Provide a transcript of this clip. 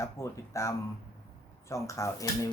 ผู้ติดตาม ช่องข่าวเอ็น